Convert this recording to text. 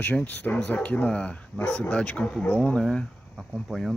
Gente, estamos aqui na cidade de Campo Bom, né? Acompanhando.